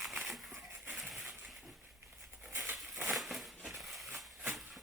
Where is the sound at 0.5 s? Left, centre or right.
Right.